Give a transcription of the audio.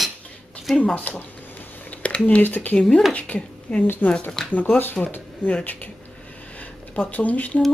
Теперь масло. У меня есть такие мерочки. Я не знаю, так на глаз вот мерочки. Подсолнечное.